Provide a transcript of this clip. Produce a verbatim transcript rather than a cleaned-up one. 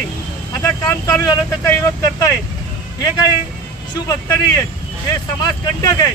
आता काम चालू झालं, त्याचा विरोध करताय. हे काही शिवभक्त नाही आहेत, हे समाजकंटक आहे.